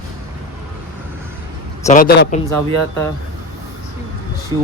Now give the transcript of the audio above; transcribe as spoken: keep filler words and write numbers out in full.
चला तर आपण जाऊया आता शिव.